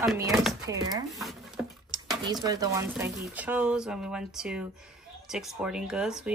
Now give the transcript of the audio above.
Amir's pair. These were the ones that he chose when we went to Dick's Sporting Goods. We